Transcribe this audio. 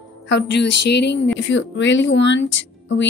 How to do the shading. If you really want a